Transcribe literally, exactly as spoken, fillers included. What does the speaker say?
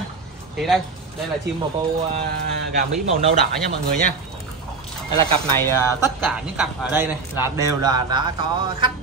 Thì đây, đây là chim bồ câu gà Mỹ màu nâu đỏ nha mọi người nha. Đây là cặp này, tất cả những cặp ở đây này là đều là đã có khách.